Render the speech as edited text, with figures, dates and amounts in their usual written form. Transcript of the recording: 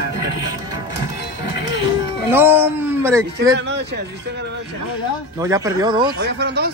No, hombre, ¿qué? No, ya perdió dos. ¿Oye, fueron dos?